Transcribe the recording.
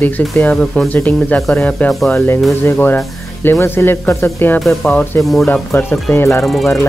देख सकते हैं यहाँ पे फ़ोन सेटिंग में जाकर यहाँ पे आप लैंग्वेज वगैरह लैंग्वेज सेलेक्ट कर सकते हैं। यहाँ पे power save mode आप कर सकते हैं, अलार्म वगैरह।